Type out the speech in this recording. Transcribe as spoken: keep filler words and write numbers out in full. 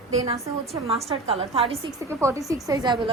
দেন আছে হচ্ছে mustard colour, thirty six থেকে forty six size available.